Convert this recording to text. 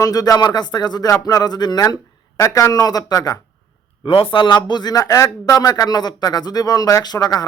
যদি আমার কাছ থেকে যদি আপনারা যদি নেন 51,000 টাকা, লস আর লাভ বুঝি না, একদম 51,000 টাকা। যদি বলেন ভাই 100 টাকা।